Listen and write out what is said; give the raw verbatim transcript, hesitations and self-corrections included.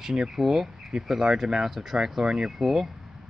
In your pool, you put large amounts of trichlor in your pool.